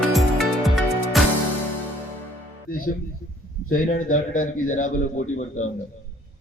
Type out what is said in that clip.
దేశం చైనాను దాటడానికి జనాభాలో పోటీ పడుతూ ఉన్నారు.